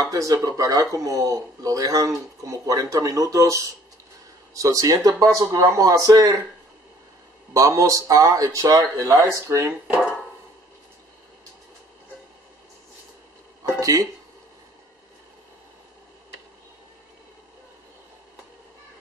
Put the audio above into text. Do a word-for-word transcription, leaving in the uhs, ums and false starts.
Antes de preparar, como lo dejan como cuarenta minutos. So, el siguiente paso que vamos a hacer, vamos a echar el ice cream aquí.